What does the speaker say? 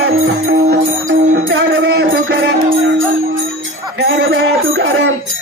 Dnyanoba Tukaram, Dnyanoba Tukaram.